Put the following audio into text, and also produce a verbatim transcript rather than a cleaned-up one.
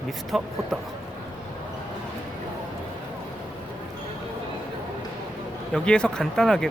미스터 호떡. 여기에서 간단하게.